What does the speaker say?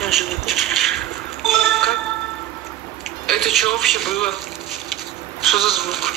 Животных. Как? Это что вообще было? Что за звук?